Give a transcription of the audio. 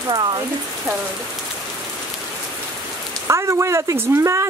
Wrong. I think it's toad. Either way, that thing's massive.